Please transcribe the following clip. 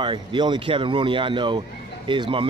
The only Kevin Rooney I know is my